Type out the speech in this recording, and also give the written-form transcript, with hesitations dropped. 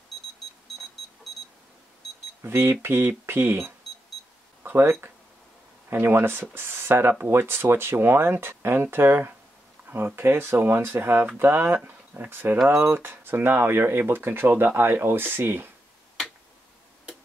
VPP. Click, and you want to set up which switch you want. Enter. Okay, so once you have that, exit out. So now you're able to control the IOC.